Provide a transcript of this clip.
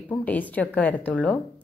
ടേസ്റ്റും ഒക്കെ വരത്തുള്ളൂ.